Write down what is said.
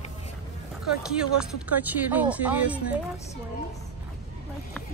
Какие у вас тут качели интересные.